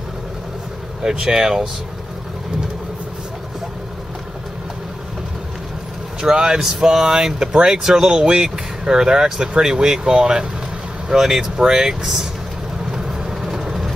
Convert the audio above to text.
No channels. Drives fine. The brakes are a little weak, or they're actually pretty weak on it. Really needs brakes.